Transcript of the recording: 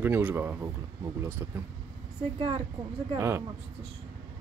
Go nie używała w ogóle ostatnio. W zegarku ma przecież.